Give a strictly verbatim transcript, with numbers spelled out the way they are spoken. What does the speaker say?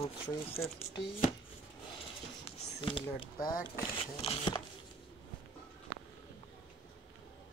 three fifty, seal it back and.